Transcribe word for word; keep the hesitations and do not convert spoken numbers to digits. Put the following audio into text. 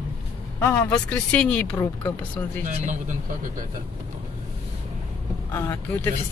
Ага, воскресенье и пробка, посмотрите. Наверное, ВДНХ какая-то. А, какой-то.